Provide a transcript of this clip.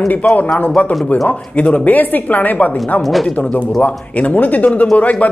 கண்டிப்பா ஒரு 400 ரூபாய் தொட்டு போயிடும். இதோட பேசிக் பிளானே பாத்தீங்கன்னா 399 ரூபா. இந்த 399 ரூபாய்க்கு.